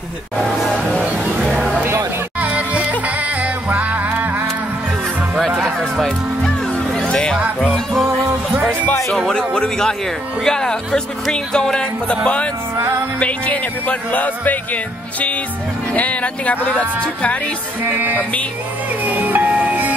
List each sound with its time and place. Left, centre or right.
1.4 s a sound: centre
2.4 s music: right
6.0 s music: centre
7.7 s music: centre
9.3 s music: centre
13.2 s speech: left
17.8 s music: right